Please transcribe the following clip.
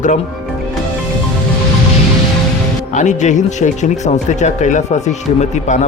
उपक्रम आणि जयहिंद शैक्षणिक संस्थेच्या कैलासवासी श्रीमती पाना.